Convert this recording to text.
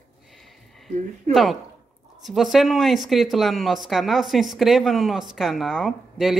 Então, se você não é inscrito lá no nosso canal, se inscreva no nosso canal.